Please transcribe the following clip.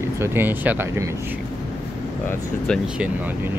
昨天下大雨就没去，我要吃争鲜，然后今天。